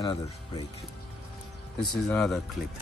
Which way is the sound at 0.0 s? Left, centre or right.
Centre.